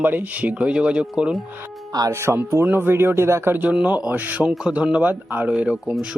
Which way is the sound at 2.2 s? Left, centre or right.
Right.